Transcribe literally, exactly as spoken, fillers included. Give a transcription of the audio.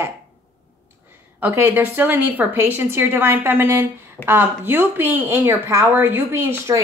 Okay, there's still a need for patience here, Divine Feminine. Um, you being in your power, you being straight.